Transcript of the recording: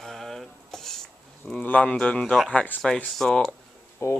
London.hackspace.org.